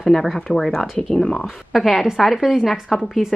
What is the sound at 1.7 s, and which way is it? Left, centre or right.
A woman's voice, centre.